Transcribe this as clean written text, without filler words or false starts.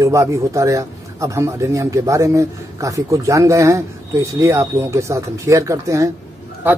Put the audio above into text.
तजुर्बा भी होता रहा। अब हम एडेनियम के बारे में काफ़ी कुछ जान गए हैं, तो इसलिए आप लोगों के साथ हम शेयर करते हैं।